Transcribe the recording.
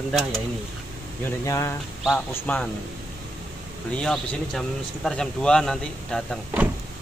Rendah ya ini unitnya Pak Usman. Beliau habis ini sekitar jam 2 nanti datang.